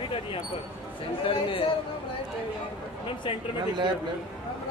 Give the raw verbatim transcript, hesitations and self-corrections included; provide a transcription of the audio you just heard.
जी यहाँ पर सेंटर में, मैम सेंटर में देखिए। Left left.